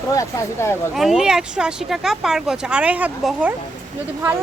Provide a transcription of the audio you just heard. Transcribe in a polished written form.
180 টাকা গজ। অনলি 180 টাকা পার গজ, 2.5 হাত বহর। যদি ভালো।